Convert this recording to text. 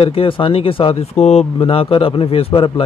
करके आसानी के साथ इसको बनाकर अपने फेस पर अप्लाई।